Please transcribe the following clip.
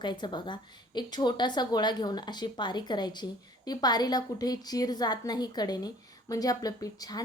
बघा, एक छोटासा गोळा घेऊन अशी पारी करायची. ती पारीला कुठेही चीर जात नाही कडेने, म्हणजे आपलं पीठ छान.